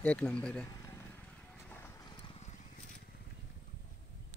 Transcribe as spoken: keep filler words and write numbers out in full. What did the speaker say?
एक नंबर है।